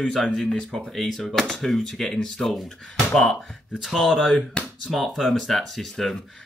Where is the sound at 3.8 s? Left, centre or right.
Centre.